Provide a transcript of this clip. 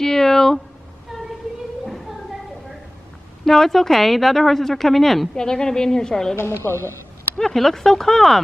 You. No, it's okay. The other horses are coming in. Yeah, they're going to be in here shortly. Then we'll close it. Look, he looks so calm.